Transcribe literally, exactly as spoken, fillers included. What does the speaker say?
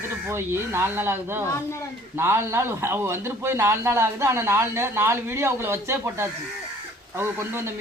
வந்துட்டு போய் நாலு நாள் ஆகுதோ? நாலு நாள் அவங்க வந்துட்டு போய் நாலு நாள் ஆகுது. ஆனால் நாலு நே- நாலு வீடியோ அவங்கள வச்சே போட்டாச்சு. அவங்க கொண்டு வந்த.